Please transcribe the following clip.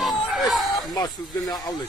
Masuk kena aule.